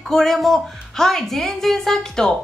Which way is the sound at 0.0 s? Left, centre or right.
Centre.